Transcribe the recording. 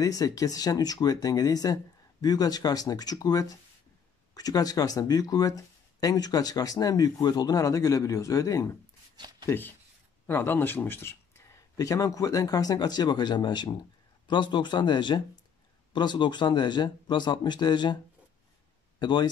Ise kesişen 3 kuvvet dengedeyse büyük açı karşısında küçük kuvvet, küçük açı karşısında büyük kuvvet, en küçük açı karşısında en büyük kuvvet olduğunu herhalde görebiliyoruz. Öyle değil mi? Peki. Herhalde anlaşılmıştır. Peki hemen kuvvetlerin karşısındaki açıya bakacağım ben şimdi. Burası 90 derece. Burası 90 derece. Burası 60 derece. Dolayısıyla